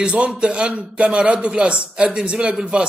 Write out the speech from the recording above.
Présente un camarade de classe، قدم زميلك بالفصل.